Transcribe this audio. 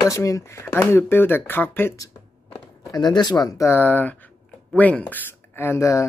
That means I need to build the cockpit, and then this one, the wings and the